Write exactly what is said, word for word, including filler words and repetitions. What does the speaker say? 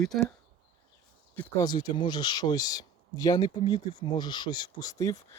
Підказуйте, може, щось я не помітив, може, щось впустив.